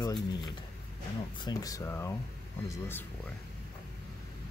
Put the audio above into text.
Really need? I don't think so. What is this for?